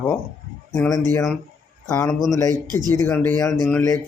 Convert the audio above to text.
അപ്പോൾ നിങ്ങളെന്ത് ചെയ്യണം? കാണുമ്പോൾ ഒന്ന് ലൈക്ക് ചെയ്ത് കണ്ടു കഴിഞ്ഞാൽ നിങ്ങളിലേക്ക്.